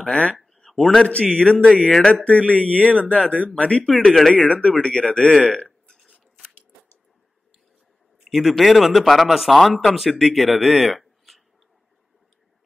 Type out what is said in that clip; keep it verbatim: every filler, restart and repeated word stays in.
உணர்ச்சி இருந்த இடத்திலேயே வந்து அது மதிப்பீடுகளை இழந்து விடுகிறது. இது பேரு வந்து பரம சாந்தம் சித்திக்கிறது.